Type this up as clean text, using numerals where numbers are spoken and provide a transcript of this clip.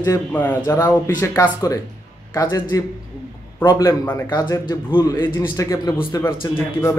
যে যারা অফিসে কাজ করে, কাজের যে প্রবলেম মানে কাজের যে ভুল, এই জিনিসটা কি আপনি বুঝতে পারছেন যে কিভাবে?